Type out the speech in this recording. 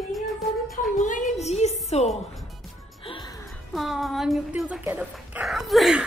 Deus, olha o tamanho disso! Ai, meu Deus, eu quero essa casa!